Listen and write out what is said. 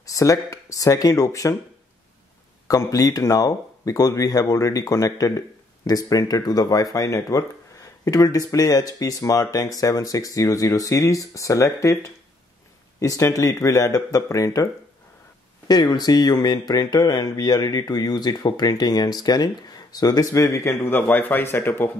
Select second option, complete now, because we have already connected this printer to the Wi-Fi network. It will display HP Smart Tank 7600 series. Select it. Instantly it will add up the printer. Here you will see your main printer and we are ready to use it for printing and scanning. So this way we can do the Wi-Fi setup of